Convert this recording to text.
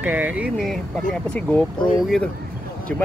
Kayak ini, pakai apa sih, GoPro gitu. Cuma